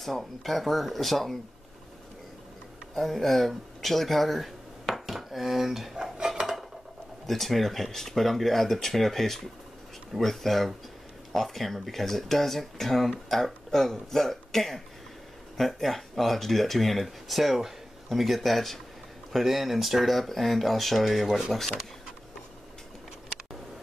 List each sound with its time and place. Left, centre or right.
0.0 s speech: centre
3.0 s speech: centre
4.8 s dishes: centre
6.1 s dishes: centre
7.2 s speech: centre